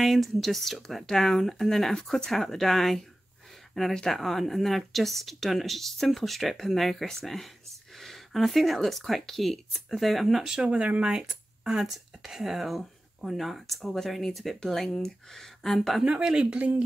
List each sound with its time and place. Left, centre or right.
0.0 s speech: centre
16.0 s speech: centre